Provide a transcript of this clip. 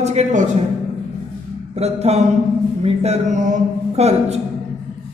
કેટલો છે? પ્રથમ મીટરનો ખર્ચ.